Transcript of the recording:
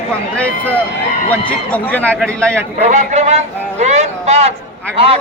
काँग्रेस वंचित बहुजन आघाडीला या ठिकाणी क्रमांक 2 5 आघाडी.